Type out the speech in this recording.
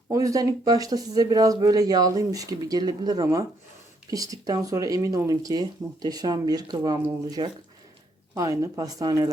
O yüzden ilk başta size biraz böyle yağlıymış gibi gelebilir ama piştikten sonra emin olun ki muhteşem bir kıvamı olacak. Aynı pastaneler.